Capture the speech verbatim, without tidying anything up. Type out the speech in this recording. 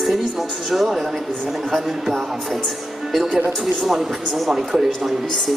L'extrémisme en tout genre, elle les amènera nulle part en fait. Et donc elle va tous les jours dans les prisons, dans les collèges, dans les lycées.